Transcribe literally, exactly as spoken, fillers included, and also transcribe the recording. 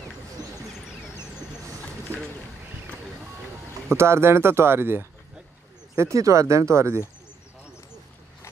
उतार देने तो तुआरी दिया, इत्थै तुआरी देने तुआरी दिया।